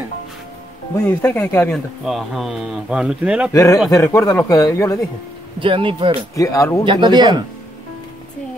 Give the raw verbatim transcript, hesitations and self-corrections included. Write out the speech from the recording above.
Bueno, ¿y usted qué se queda viendo? Ajá, Juan no tiene la culpa. ¿Se, re, ¿Se recuerda lo que yo le dije? Jennifer. Que al último ¿Ya está bien? Sí.